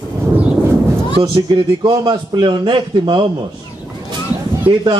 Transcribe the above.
Το συγκριτικό μας πλεονέκτημα όμως ήταν